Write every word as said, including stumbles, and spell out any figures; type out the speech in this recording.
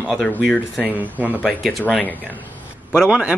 Other weird thing when the bike gets running again. But I want to